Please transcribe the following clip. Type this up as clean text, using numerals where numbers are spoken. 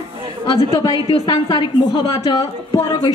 आज तपाईँ त्यो सांसारिक मोहबाट पर।